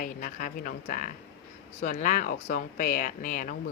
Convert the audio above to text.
นะคะ พี่น้องจ๋า ส่วนล่างออก28แน่น้อง